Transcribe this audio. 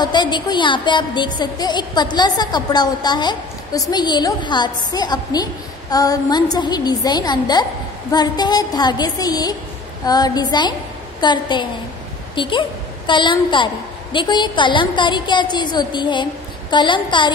होता है, देखो यहाँ पे आप देख सकते हो एक पतला सा कपड़ा होता है, उसमें ये लोग हाथ से अपनी मनचाही डिजाइन अंदर भरते हैं, धागे से ये डिजाइन करते हैं। ठीक है। कलमकारी, देखो ये कलमकारी क्या चीज होती है। कलमकारी।